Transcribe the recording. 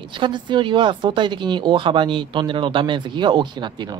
地下鉄よりは相対的に大幅にトンネルの断面積が大きくなっているの。